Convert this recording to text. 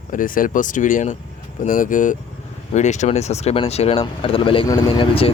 ഒരു self post video ആണ്. അപ്പോൾ നിങ്ങൾക്ക് വീഡിയോ ഇഷ്ടപ്പെട്ടെങ്കിൽ സബ്സ്ക്രൈബ് ചെയ്യണം, ഷെയർ ചെയ്യണം, അടുത്തുള്ള bell icon enable ചെയ്ത്.